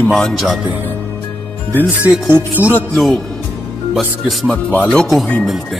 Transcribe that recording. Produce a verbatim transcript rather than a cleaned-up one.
मान जाते हैं। दिल से खूबसूरत लोग बस किस्मत वालों को ही मिलते हैं।